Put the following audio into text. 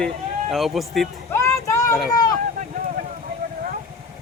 উপস্থিত। দাঁড়াও।